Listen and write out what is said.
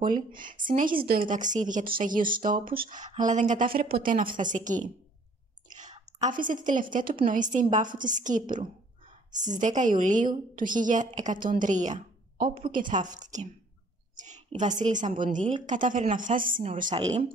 Συνέχιζε το ταξίδι για τους Αγίους Τόπους, αλλά δεν κατάφερε ποτέ να φτάσει εκεί. Άφησε την τελευταία του πνοή στην Πάφο της Κύπρου, στις 10 Ιουλίου του 1103, όπου και θαύτηκε. Η βασίλισσα Μποντίλ κατάφερε να φτάσει στην Ιερουσαλήμ.